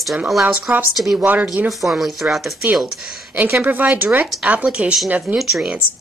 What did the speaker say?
Allows crops to be watered uniformly throughout the field and can provide direct application of nutrients.